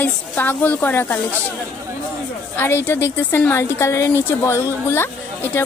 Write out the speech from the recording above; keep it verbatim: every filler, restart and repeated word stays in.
পাগল করা কালেকশন। আর এটা দেখতেছেন মাল্টি কালারের নিচে বলগুলা, এটা।